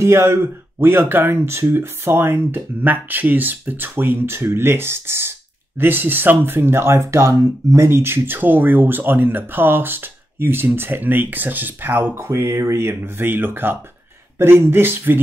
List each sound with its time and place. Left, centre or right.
0.0 s speech: right
12.3 s speech: right